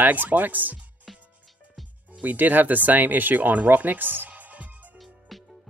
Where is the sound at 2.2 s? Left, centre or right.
Right.